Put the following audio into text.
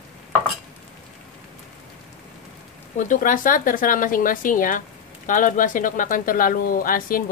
Untuk rasa terserah masing-masing ya. Kalau 2 sendok makan terlalu asin.